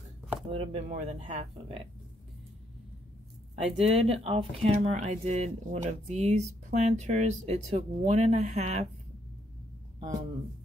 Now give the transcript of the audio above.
A little bit more than half of it. I did off camera, I did one of these planters. It took 1.5.